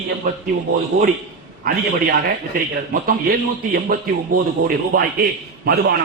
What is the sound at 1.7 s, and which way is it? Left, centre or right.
A man's voice, right.